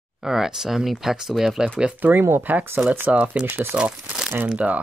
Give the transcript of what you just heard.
Alright, so how many packs do we have left? We have 3 more packs, so let's finish this off and